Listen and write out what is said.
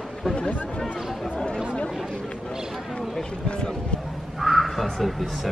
Class of the.